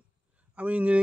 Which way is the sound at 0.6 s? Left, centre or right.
Right.